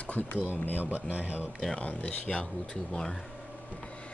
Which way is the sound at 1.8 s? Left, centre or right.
Left.